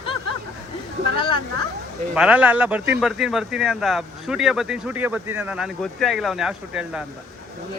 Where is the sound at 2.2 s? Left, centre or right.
Centre.